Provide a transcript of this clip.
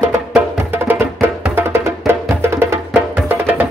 (no speech)